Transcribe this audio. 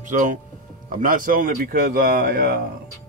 So I'm not selling it because I